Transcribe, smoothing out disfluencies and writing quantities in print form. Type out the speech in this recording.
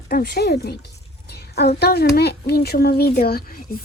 Там ще є одне. Але то вже ми в іншому відео.